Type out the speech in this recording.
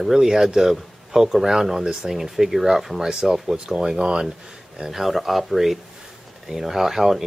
I really had to poke around on this thing and figure out for myself what's going on and how to operate, you know, how.